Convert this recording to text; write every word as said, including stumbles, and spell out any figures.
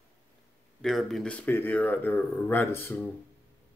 They are being displayed here at the Radisson.